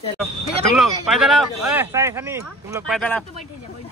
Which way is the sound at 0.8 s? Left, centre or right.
Centre.